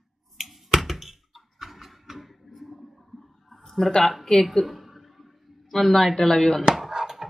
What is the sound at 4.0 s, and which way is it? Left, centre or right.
Speech, centre.